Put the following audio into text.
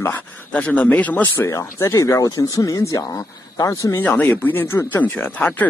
吧，但是呢没什么水啊。在这边我听村民讲，当然村民讲的也不一定正确，他这。